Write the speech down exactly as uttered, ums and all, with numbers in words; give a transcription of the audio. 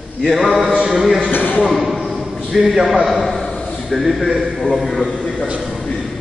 Η Ελλάδα της Ιωνίας και του πόνου σβήνει για πάντα. Συντελείται ολοκληρωτική καταστροφή.